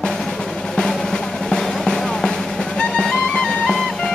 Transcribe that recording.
(no speech)